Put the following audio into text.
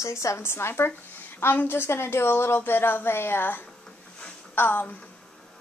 67 Sniper. I'm just gonna do a little bit of a